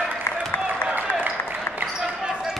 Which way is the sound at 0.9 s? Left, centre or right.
Right.